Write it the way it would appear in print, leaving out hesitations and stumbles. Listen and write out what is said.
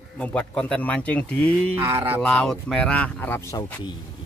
Membuat konten mancing di Laut Merah Arab Saudi.